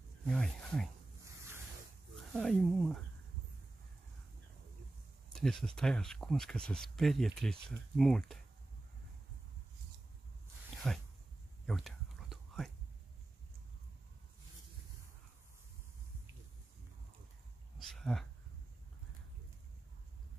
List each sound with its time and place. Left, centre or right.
0.3 s speech: centre
2.3 s speech: centre
5.3 s speech: centre
10.8 s speech: centre
11.6 s whispering: centre
17.7 s a sound: centre